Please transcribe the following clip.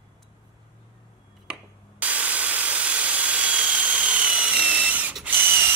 (no speech)